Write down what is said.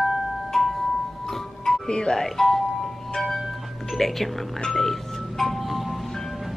He like, get that camera on my face.